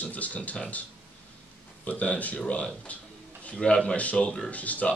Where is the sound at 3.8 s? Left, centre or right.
Left.